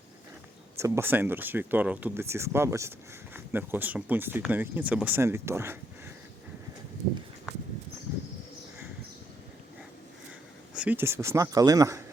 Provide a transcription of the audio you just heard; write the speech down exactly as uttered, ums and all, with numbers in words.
Це басейн, до речі, Віктора. Тут де ці скла, бачите, де в когось шампунь стоїть на вікні, це басейн Віктора. Світязь, весна, калина.